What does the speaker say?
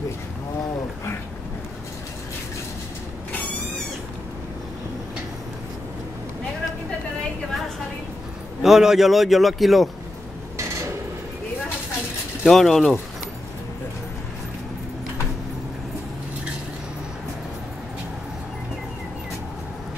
Negro, quítate de ahí que vas a salir. No, no, yo lo aquí lo. Que ibas a salir. No, no, no.